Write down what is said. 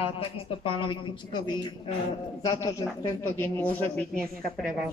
A takisto pánovi Kuckovi za to, že tento deň môže byť dneska pre vás.